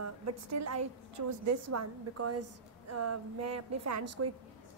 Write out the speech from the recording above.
But still I chose this one because मैं अपने fans को एक